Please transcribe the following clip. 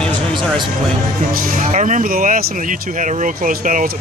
He was going to race me clean. I remember the last time that you two had a real close battle was at